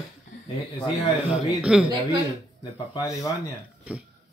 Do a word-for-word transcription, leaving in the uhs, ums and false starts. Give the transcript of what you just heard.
Es, es hija de David, de David, del papá de Ivania.